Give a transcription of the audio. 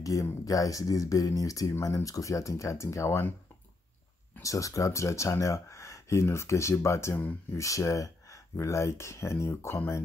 Game, guys. This is Baidoo News TV. My name is Kofi Atinka Atinka One. Subscribe to the channel, hit the notification button, you share, you like, and you comment.